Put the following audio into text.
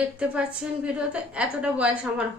দেখতে পাচ্ছেন ভিডিওতে এতটা বয়স আমার।